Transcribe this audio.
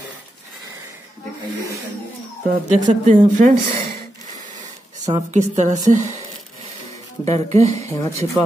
तो आप देख सकते हैं फ्रेंड्स, सांप किस तरह से डर के यहाँ छिपा।